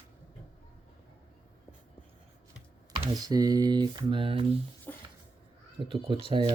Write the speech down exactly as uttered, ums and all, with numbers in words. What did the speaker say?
다시 그만. 이것도 고쳐요.